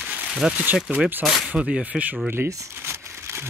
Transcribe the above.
You'll have to check the website for the official release.